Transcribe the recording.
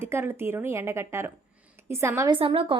అధికారుల తీరును ఎండగట్టారు. ఈ సమావేశంలో.